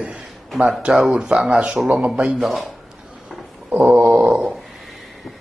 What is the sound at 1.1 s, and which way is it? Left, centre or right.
Speech, right.